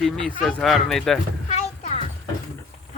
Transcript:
Місяць гарний, де.